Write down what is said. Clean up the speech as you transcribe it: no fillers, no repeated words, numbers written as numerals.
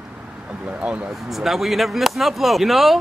I'm like, I don't know. So that way you never miss an upload, you know?